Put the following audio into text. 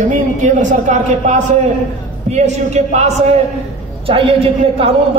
जमीन केंद्र सरकार के पास है, पीएसयू के पास है, चाहिए जितने कानून।